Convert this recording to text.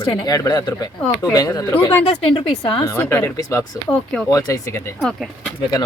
ಎರಡು ಬಳೆ 10 ರೂಪಾಯಿ. ಟೂ ಬ್ಯಾಂಗಲ್ಸ್ 10 ರೂಪಾಯಿ. Two bangles 10 ರುಪೀಸಾ? ₹120 box. Okay. All size ಸಿಗುತ್ತೆ. ಬೇಕಾ.